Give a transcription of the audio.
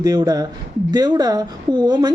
దేవుడా దేవుడా, ఓ.